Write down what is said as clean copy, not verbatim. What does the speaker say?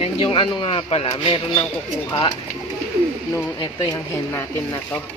And yung ano nga pala, meron nang kukuha nung ito yung hen natin na to.